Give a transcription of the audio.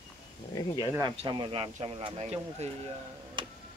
Vậy làm sao mà làm ăn. Chung thì.